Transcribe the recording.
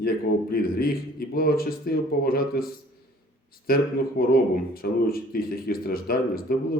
Якого плід гріх, і благочестиво поважати стерпну хворобу, шануючи тих, які страждання здобули.